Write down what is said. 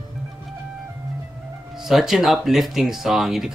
Such an uplifting song.